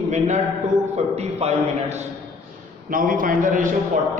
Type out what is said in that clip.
Minute to 55 minutes. Now we find the ratio 40.